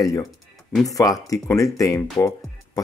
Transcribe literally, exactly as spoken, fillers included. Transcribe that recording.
Infatti, con il tempo,